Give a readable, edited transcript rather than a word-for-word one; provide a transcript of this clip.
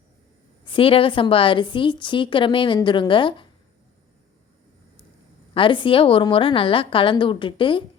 சீரக சம்பா அரிசி சீக்கிரமே வெந்துருங்க. அரிசியை ஒரு முறை நல்லா கலந்து விட்டுட்டு.